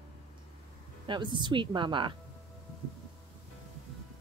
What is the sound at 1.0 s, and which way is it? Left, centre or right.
Speech, centre.